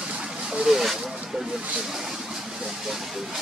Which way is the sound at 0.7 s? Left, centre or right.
Centre.